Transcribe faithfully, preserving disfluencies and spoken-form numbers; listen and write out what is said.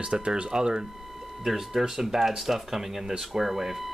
That there's other, there's, there's some bad stuff coming in this square wave.